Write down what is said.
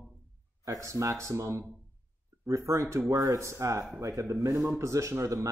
X maximum, referring to where it's at, like at the minimum position or the